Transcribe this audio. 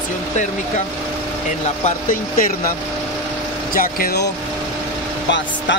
Térmica en la parte interna ya quedó bastante.